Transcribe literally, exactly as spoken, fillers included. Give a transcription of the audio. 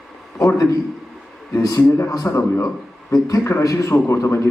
Orada bir e, sinirler hasar alıyor ve tekrar aşırı soğuk ortama.